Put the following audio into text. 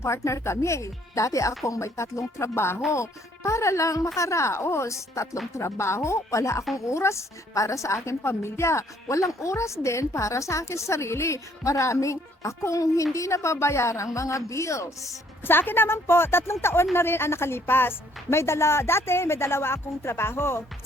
Partner kami. Dati akong may tatlong trabaho para lang makaraos. Tatlong trabaho, wala akong oras para sa aking pamilya. Walang oras din para sa aking sarili. Maraming akong hindi nababayarang mga bills. Sa akin naman po, 3 taon na rin ang nakalipas. Dati may dalawa akong trabaho.